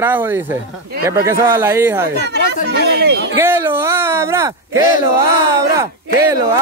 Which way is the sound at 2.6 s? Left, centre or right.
Right.